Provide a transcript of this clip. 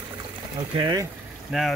Okay, now